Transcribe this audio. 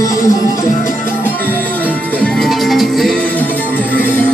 انت انت انت.